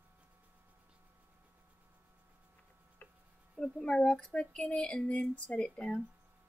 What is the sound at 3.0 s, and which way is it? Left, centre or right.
Tick-tock, left.